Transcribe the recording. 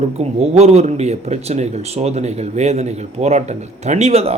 ஒவ்வொருவருடைய பிரச்சனைகள், சோதனைகள், வேதனைகள், போராட்டங்கள் தணிவதாக.